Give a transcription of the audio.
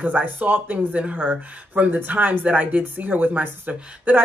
Because I saw things in her from the times that I did see her with my sister that I